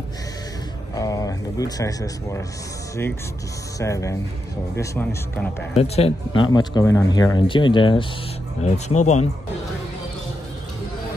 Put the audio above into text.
The good sizes were 6 to 7, so this one is gonna pass. That's it. Not much going on here in Jimmy Jazz. Let's move on.